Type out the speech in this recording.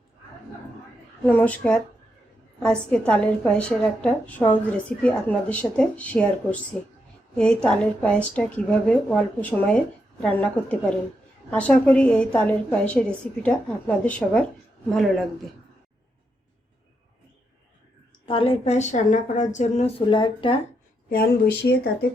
নমস্কার, আজকে তালের পায়েসের একটা সহজ রেসিপি আপনাদের সাথে শেয়ার করছি। এই তালের পায়েসটা কিভাবে অল্প সময়ে রান্না করতে পারেন, আশা করি এই তালের পায়েসের রেসিপিটা আপনাদের সবার ভালো লাগবে। তালের পায়েস রান্না করার জন্য চুলা একটা প্যান বসিয়ে তাতে